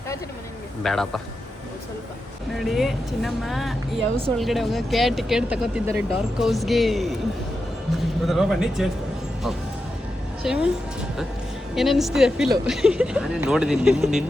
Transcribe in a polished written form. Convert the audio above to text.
ಬೇಡಪ್ಪ. ಸ್ವಲ್ಪ ನೋಡಿ, ಚಿನ್ನಮ್ಮ ಈ ಹೌಸ್ ಒಳಗಡೆ ಹೋಗೋಕ್ಕೆ ಟಿಕೆಟ್ ತಗೋತಿದ್ದಾರೆ ಡಾರ್ಕ್ ಹೌಸ್ಗೆ. ಚಿನ್ನಮ್ಮ, ಏನನ್ನಿಸ್ತಿದೆ ಫೀಲು? ನಾನೇ ನೋಡಿದೀನಿ ನಿನ್ನ.